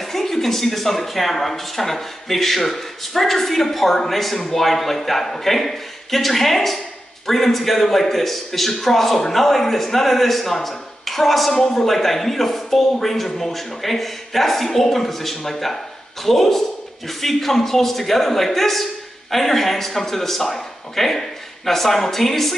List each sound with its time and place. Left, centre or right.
0.0 s a man's voice: centre
11.6 s speech: centre
11.9 s a man's voice: centre